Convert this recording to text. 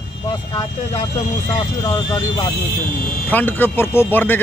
बस आते जाते मुसाफिर और गरीब आदमी के लिए। ठंड के प्रकोप बढ़ने के।